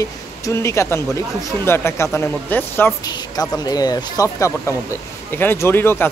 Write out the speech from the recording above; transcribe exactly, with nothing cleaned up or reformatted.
চুন্ডি কাতান বলি, খুব সুন্দর একটা কাতানের মধ্যে, সফট কাতান, সফট কাপড়টার মধ্যে এখানে জরিরও কাজ।